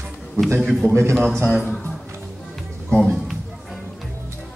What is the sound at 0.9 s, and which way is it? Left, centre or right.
Speech, right.